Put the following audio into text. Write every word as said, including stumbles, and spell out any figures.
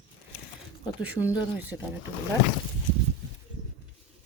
কত সুন্দর হয়েছে টমেটোগুলো।